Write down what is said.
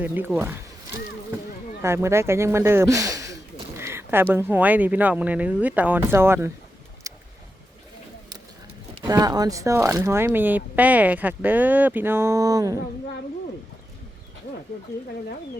อื่นดีกว่า ถ่ายมื้อใดก็ยังเหมือนเดิม ถ่ายเบิ่งหอยนี่พี่น้อง มื้อนี้นี่ เอ้ย ตาออนซอน ตาออนซอน หอยแม่ใหญ่แป้คักเด้อพี่น้อง